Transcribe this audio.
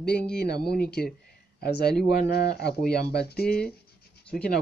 Nabengi, namoni ke azali wana, akoyamba te. Soki.